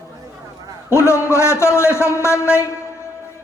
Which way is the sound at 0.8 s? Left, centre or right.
Left.